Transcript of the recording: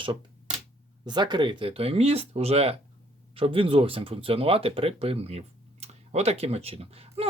Щоб закрити той міст, уже, щоб він зовсім функціонувати припинив. Отаким от чином. Ну,